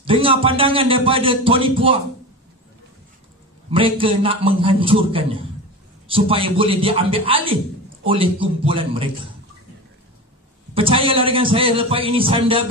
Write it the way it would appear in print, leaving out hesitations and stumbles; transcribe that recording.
Dengar pandangan daripada Tony Pua, mereka nak menghancurkannya supaya boleh diambil alih oleh kumpulan mereka. Percayalah dengan saya, lepas ini Sime.